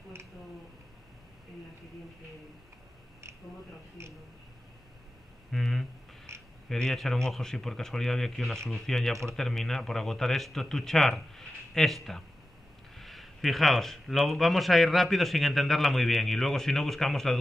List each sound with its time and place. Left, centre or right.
4.0 s speech: right
5.5 s a sound: centre
6.3 s frog: right
6.7 s speech: centre